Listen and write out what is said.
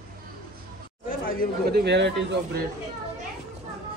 બધી varieties of bread.